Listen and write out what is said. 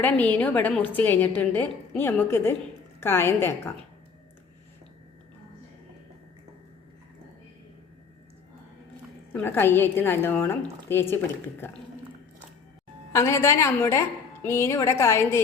ഇവിടെ മീനും ഇവിടെ മുറിച്ച് കഴിഞ്ഞിട്ടുണ്ട്. ഇനി നമുക്കിത് കായം തേക്കാം. നമ്മുടെ കൈയായിട്ട് നല്ലോണം തേച്ച് പിടിപ്പിക്കുക. അങ്ങനെ തന്നെ നമ്മുടെ മീൻ ഇവിടെ കായം.